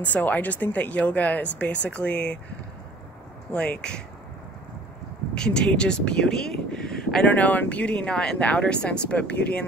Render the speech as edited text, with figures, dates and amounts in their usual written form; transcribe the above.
So I just think that yoga is basically like contagious beauty. I don't know, and beauty not in the outer sense, but beauty in